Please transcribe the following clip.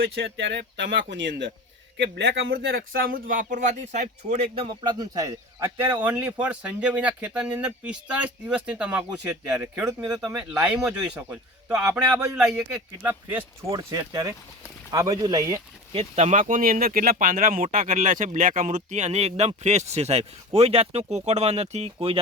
છે અત્યારે તમાકુની અંદર કે બ્લેક અમૃત ને રક્ષા અમૃત વાપરવાથી સાહેબ છોડ એકદમ અપલાતુન થાય છે. અત્યારે ઓનલી ફોર સંજયભાઈના ખેતરની અંદર 45 દિવસની તમાકુ છે અત્યારે. ખેડૂત મિત્રો, તમે લાઈવમાં જોઈ શકો છો. તો આપણે આ બાજુ લાવીએ કે કેટલા ફ્રેશ છોડ છે અત્યારે. આ બાજુ લઈએ કે તમાકુની અંદર કેટલા પાંદડા મોટા કરેલા છે બ્લેક અમૃતથી અને એકદમ ફ્રેશ છે સાહેબ. કોઈ જાતનું કોકડવા નથી, કોઈ.